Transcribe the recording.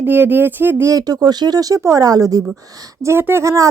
দিয়ে দিয়েছি, দিয়ে একটু কষিয়ে টষিয়ে পরে আলু দিব। যেহেতু এখানে।